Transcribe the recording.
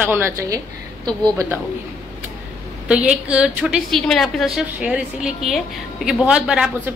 होना चाहिए, तो वो बताऊंगी। तो ये एक छोटी सी चीज़ मैंने आपके साथ सिर्फ शेयर इसीलिए की है क्योंकि बहुत बार आप मुझसे।